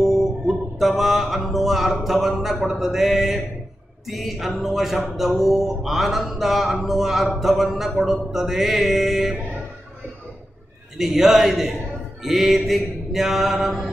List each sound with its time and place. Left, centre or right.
0.0 s music: centre
2.7 s speech: centre
11.0 s a man's voice: centre